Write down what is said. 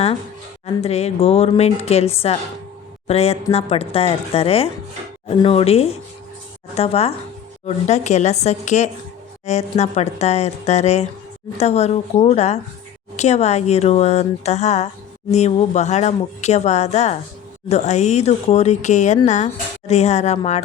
ಅಂದರೆ ಗೌರ್ಮೆಂಟ್ ಕೆಲಸ ಪ್ರಯತ್ನ ಪಡ್ತಾ ಇರ್ತಾರೆ ನೋಡಿ, ಅಥವಾ ದೊಡ್ಡ ಕೆಲಸಕ್ಕೆ ಪ್ರಯತ್ನ ಪಡ್ತಾ ಇರ್ತಾರೆ. ಅಂಥವರು ಕೂಡ ಮುಖ್ಯವಾಗಿರುವಂತಹ ನೀವು ಬಹಳ ಮುಖ್ಯವಾದ ಒಂದು 5 ಕೋರಿಕೆಯನ್ನು ಪರಿಹಾರ.